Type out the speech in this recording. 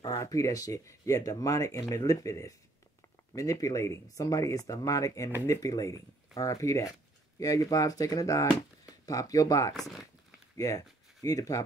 RIP that shit. Yeah, demonic and manipulative. Manipulating. Somebody is demonic and manipulating. RIP that. Yeah, your vibe's taking a dive. Pop your box. Yeah, you need to pop.